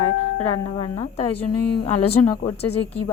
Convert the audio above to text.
রান্না বান্না, তাই জন্যই আলোচনা করছে যে কী।